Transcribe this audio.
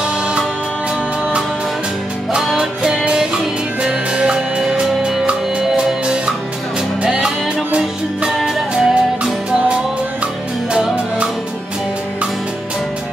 A teddy bear. And I'm wishing that I hadn't fallen in love with you.